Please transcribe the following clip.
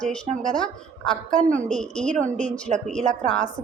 చేసినాం కదా, అక్కడి నుండి ఈ 2 ఇంచులకు ఇలా క్రాస్.